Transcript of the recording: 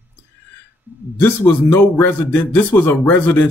This was no resident. This was a residential.